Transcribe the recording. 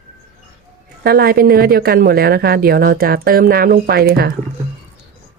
ละลายเป็นเนื้อเดียวกันหมดแล้วนะคะ เดี๋ยวเราจะเติมน้ำลงไปเลยค่ะ